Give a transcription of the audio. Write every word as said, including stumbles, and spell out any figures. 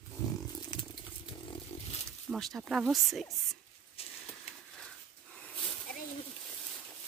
Vou mostrar pra vocês.